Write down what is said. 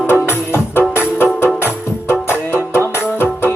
యేసుక్రీస్తుని ప్రేమ.